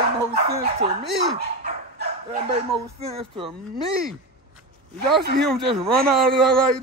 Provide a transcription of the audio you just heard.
More sense to me. That make more sense to me. Y'all see him just run out of there like